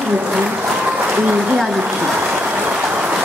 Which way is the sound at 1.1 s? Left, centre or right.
Right.